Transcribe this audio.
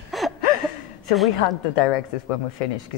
So we hug the directors when we finish.